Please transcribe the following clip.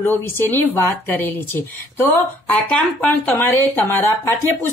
વિશેની વાત કરેલી છે. તો આ કામ પણ તમારે તમારા પાઠ્યપુસ્તક.